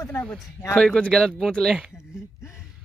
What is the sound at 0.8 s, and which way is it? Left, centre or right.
Speech, centre.